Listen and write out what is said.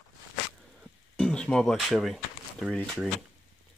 Small block Chevy 383.